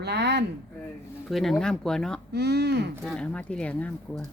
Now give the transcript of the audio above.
ล้าน เออ พื้นนั้นงามกว่าเนาะ อืม พื้นเอามาที่แรกงามกว่า